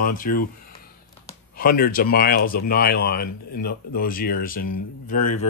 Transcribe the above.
Through hundreds of miles of nylon in those years, and very, very